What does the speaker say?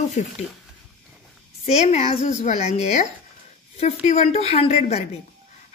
250. Same as usual ಹಂಗೆ 51 to 100 ಬರಬೇಕು.